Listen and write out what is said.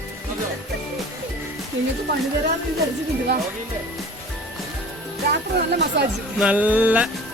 നിങ്ങൾക്ക് പണി തരാന്ന് വിചാരിച്ചിട്ടുണ്ട്. വാ. രാത്രി നല്ല മസാജ്. നല്ല.